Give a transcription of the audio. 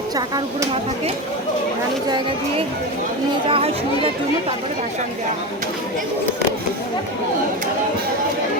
চাকার উপরে মাথাকে ভালো জায়গা দিয়ে নিয়ে যাওয়া হয় সুবিধার জন্য, তারপরে ভাসান দেওয়া হয়।